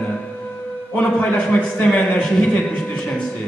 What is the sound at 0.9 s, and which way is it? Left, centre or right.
A man's voice, centre.